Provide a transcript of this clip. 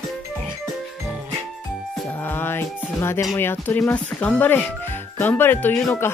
さあ、いつまでもやっとります。頑張れ頑張れというのか。